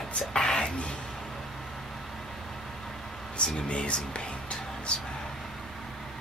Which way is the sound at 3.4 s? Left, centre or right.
Left.